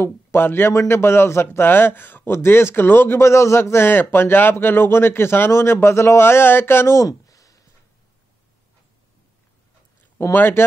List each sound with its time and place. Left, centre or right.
0.0 s a man's voice: left
10.1 s speech: left